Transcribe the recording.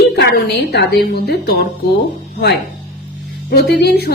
কারণে তাদের মধ্যে তর্ক হয়। প্রতিদিন।